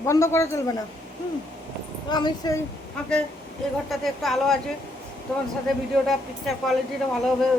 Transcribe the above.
বন্ধ করা চলবে না। তো আমি সেই ফাঁকে এই ঘরটাতে একটু আলো আছে, তোমার সাথে ভিডিওটা পিকচার কোয়ালিটিটা ভালো হবে।